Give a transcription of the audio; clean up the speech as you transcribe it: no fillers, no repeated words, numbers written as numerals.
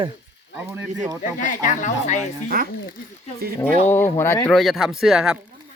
เอาพวกนี้พี่โอต้องไปเอา โอ้หัวหน้าโจยจะทำเสื้อครับ